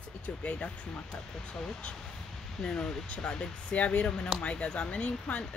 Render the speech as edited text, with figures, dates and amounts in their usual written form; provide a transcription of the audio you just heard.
ኢትዮጵያ ሄዳችሁ ማታውቁ ሰዎች ሊኖር ይችላል። እግዚአብሔር ምንም አይገዛም። እኔ እንኳን።